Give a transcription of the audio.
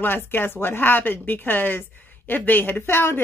Less guess what happened, because if they had found